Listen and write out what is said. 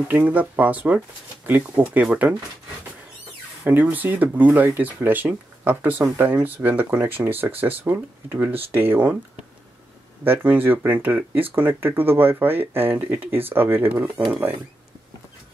Entering the password, click OK button, and you will see the blue light is flashing. After some times, when the connection is successful, it will stay on. That means your printer is connected to the Wi-Fi and it is available online.